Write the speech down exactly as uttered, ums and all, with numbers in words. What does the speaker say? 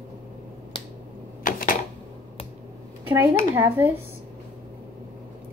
Can I even have this?